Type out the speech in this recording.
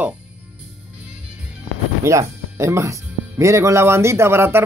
Mirá, es más, viene con la bandita para estar